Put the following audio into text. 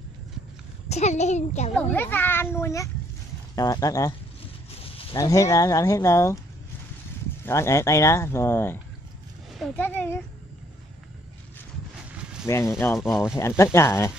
Tràn lên cả đổ hết ra ăn luôn nhá. Cho tất á. Ăn hết ra, ăn hết đâu. Cho ăn ấy tay đã rồi. Đổ hết ra nhá. Ben cho bò thì ăn tất cả này.